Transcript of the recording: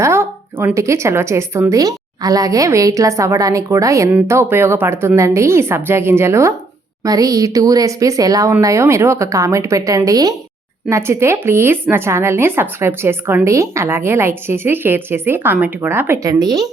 ఒంటికి చలవ చేస్తుంది. అలాగే వెయిట్ లాస్ అవ్వడానికి కూడా ఎంతో ఉపయోగపడుతుందండి ఈ సబ్జా గింజలు. మరి ఈ 2 రెసిపీస్ ఎలా ఉన్నాయో మీరు ఒక కామెంట్ పెట్టండి. నచ్చితే ప్లీజ్ నా ఛానల్ని సబ్స్క్రైబ్ చేసుకోండి. అలాగే లైక్ చేసి, షేర్ చేసి, కామెంట్ కూడా పెట్టండి.